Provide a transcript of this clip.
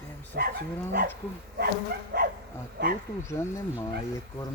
Дивимося цю рамочку. А тут вже немає.